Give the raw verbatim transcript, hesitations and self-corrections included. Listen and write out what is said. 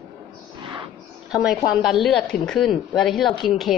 ทำไมความดันเลือดถึงขึ้น เวลาที่เรากินเค็ม